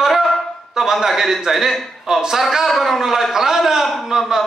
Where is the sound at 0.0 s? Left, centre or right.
Centre.